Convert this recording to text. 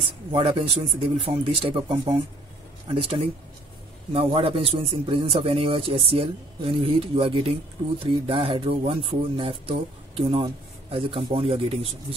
What happens, students? They will form this type of compound. Understanding? Now what happens, students, in presence of NaOH HCl, when you heat, you are getting 2,3-dihydro 1,4-naphthoquinone as a compound you are getting.